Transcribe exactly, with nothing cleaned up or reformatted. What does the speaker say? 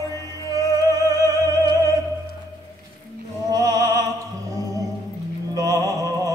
La culla.